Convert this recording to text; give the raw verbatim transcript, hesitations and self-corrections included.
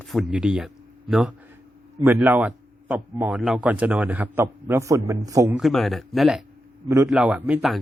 ฝุ่นอยู่ดีอะเนาะ เหมือนเราอะตบหมอนเราก่อนจะนอนนะครับ ตบแล้วฝุ่นมันฟุ้งขึ้นมาน่ะนั่นแหละ มนุษย์เราอะไม่ต่าง